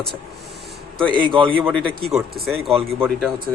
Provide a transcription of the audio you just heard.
আচ্ছা, তো এই গলগি বডিটা কি করতেছে? এই গলগি বডিটা হচ্ছে।